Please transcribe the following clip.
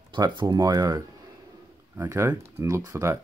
PlatformIO, okay, and look for that.